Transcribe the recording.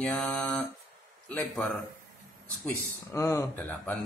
Lebar squeeze 8.